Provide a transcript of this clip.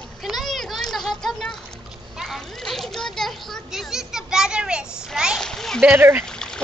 Can I go in the hot tub now? I go to the hot tub. This is the betterest, right? Better.